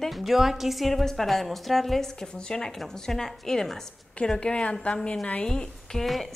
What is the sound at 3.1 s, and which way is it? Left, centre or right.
Speech, centre.